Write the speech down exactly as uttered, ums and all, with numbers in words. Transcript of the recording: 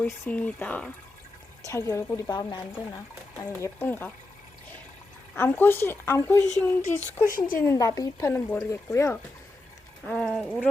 있습니다. 자기 얼굴이 마음에 안 드나? 아니면 예쁜가? 암컷이, 암컷인지 수컷인지는 나비파는 모르겠고요. 어,